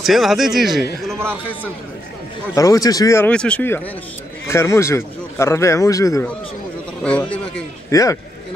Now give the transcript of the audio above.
تي محضي تيجي. رويتو شوية، رويتو شوية. خير موجود، الربيع موجود. كلشي موجود، الربيع اللي ما كاينش. ياك.